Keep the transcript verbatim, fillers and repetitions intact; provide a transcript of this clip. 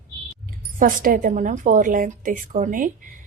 First అయితే మనం four lines తీసుకొని.